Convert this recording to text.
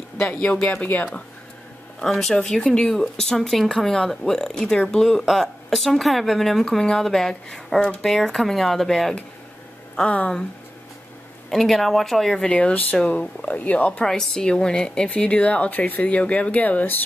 That Yo Gabba Gabba. So if you can do something coming out, either blue, some kind of M&M coming out of the bag, or a bear coming out of the bag. And again, I watch all your videos, so I'll probably see you win it. If you do that, I'll trade for the Yo Gabba Gabba.